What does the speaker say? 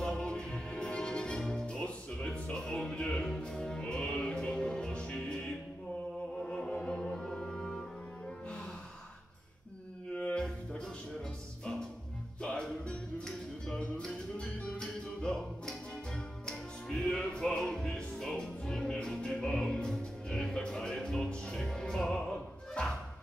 Holí, do svet sa o mne koľko groší má. Nech tak groše raz mám, Spieval by som, co melody vám, nech taká je to mám. Ha!